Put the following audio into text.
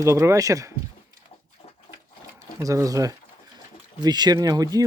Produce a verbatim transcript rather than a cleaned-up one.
Добрий вечір. Зараз вже вечірня годівля.